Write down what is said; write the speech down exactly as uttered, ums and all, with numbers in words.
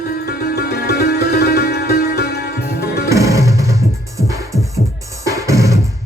(no speech)